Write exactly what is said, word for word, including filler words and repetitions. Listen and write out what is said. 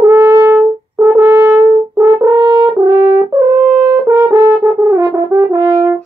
(no speech)